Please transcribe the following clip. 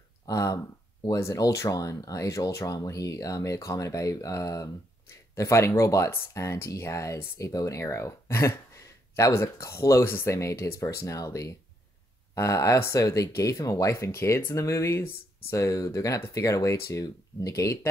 Was in Ultron, Age of Ultron, when he made a comment about they're fighting robots and he has a bow and arrow. That was the closest they made to his personality. They gave him a wife and kids in the movies, so they're gonna have to figure out a way to negate that.